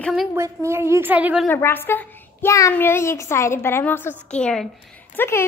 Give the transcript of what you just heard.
Coming with me. Are you excited to go to Nebraska? Yeah, I'm really excited, but I'm also scared. It's okay.